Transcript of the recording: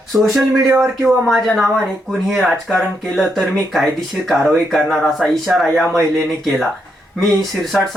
Social मीडियावर किंवा माझ्या नावाने कुणीही राजकारण केलं तर मी कायदेशीर कारवाई करणार, असा इशारा या महिलेने केला. मी शिरसाट.